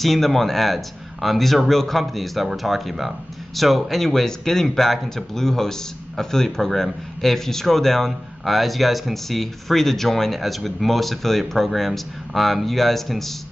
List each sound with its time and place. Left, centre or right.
0.0 s speech: centre